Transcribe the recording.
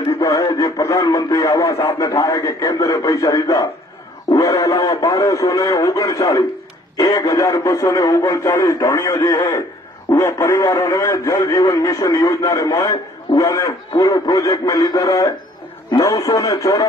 दीधो है। जे प्रधानमंत्री आवास आपने ठा है कि केंद्र रे पैसा दीधा, उरे अलावा 1239, 1239 ढाणियों जे है, वे परिवारों ने जल जीवन मिशन योजना रे मोय उन्हें पूरो प्रोजेक्ट में लीधा रहा है। 984।